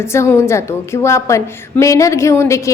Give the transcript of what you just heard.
खर्च होऊन जातो किंवा आपण मेहनत घेऊन देखील.